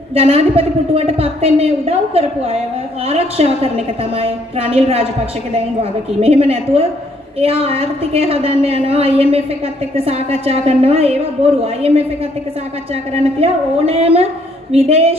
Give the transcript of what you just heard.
ජනාධිපති පුටුවට පත් වෙන්නේ උදව් කරපු අයව ආරක්ෂා කරන එක තමයි රනිල් රාජපක්ෂගේ දැන් වගකීම. එහෙම නැතුව එයා ආර්ථිකය හදන්න යනවා, IMF එකත් එක්ක සාකච්ඡා කරනවා, ඒවා බොරු. IMF එකත් එක්ක සාකච්ඡා කරන්න තියා ඕනෑම විදේශ.